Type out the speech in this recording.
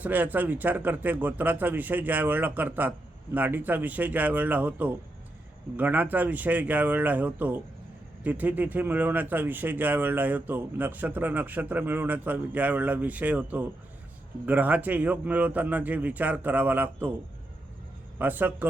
याचा विचार करते. गोत्राचा विषय ज्या वेळेला करतात, नाडीचा विषय ज्या वेळेला होतो, गणाचा विषय ज्या वेळेला होतो, तिथी तिथी मिळवण्याचा विषय ज्या वेळेला होतो, नक्षत्र नक्षत्र मिळवण्याचा ज्या वेळेला विषय होतो, ग्रहाचे योग मिळवताना जे विचार करावा लागतो, असं.